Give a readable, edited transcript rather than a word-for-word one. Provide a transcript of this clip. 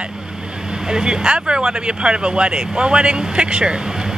And if you ever want to be a part of a wedding or wedding picture,